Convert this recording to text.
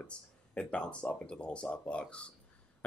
It bounced up into the whole softbox.